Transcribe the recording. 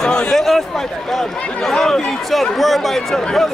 Let us fight the battle. Y'all get each other, worry about each other.